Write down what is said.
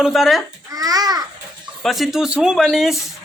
તારે? પછી તું શું બનીશ?